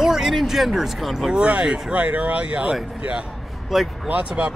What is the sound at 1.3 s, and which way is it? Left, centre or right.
Speech, centre.